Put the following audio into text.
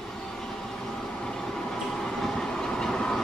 (no speech)